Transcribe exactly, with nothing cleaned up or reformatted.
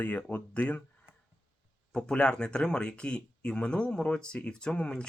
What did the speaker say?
Один популярний тример, який і в минулому році, і в цьому мені.